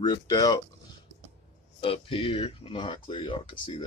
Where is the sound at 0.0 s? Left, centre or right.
Centre.